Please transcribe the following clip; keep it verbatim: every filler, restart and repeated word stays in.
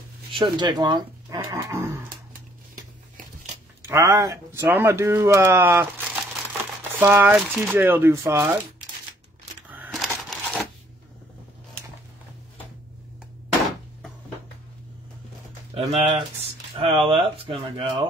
Shouldn't take long. All right, so I'm gonna do uh, five. T J will do five. And that's how that's gonna go.